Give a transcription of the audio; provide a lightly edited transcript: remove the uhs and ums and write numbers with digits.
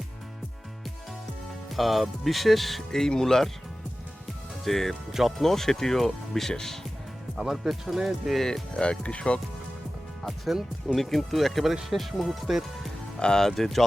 বিশেষ এই মূলার যে যত্ন সেটিও বিশেষ। আমার পেছনে যে কৃষক আছেন উনি কিন্তু একেবারে শেষ মুহূর্তের যে।